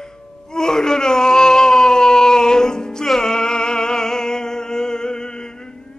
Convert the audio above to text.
Buonanotte!